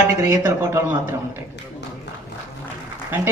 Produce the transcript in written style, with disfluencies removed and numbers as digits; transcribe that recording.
గ్రహీతల ఫోటోలు మాత్రం ఉంటాయి. అంటే.